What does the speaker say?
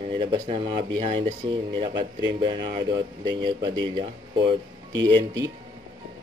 Nilabas na mga behind the scene nila Kathryn Bernardo at Daniel Padilla for TNT.